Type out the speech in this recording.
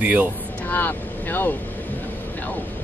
Deal. Stop. No. No.